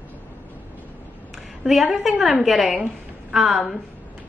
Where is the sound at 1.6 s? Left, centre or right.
Centre.